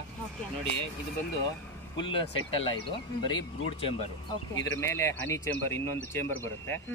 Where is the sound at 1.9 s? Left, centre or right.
Left.